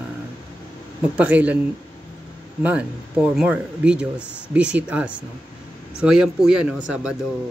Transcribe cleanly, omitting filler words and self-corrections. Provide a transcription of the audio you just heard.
Magpakailanman. For more videos, visit us, no? So ayan po yan, no? Sabado.